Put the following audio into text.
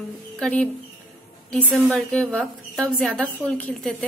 करीब दिसंबर के वक्त, तब ज्यादा फूल खिलते थे।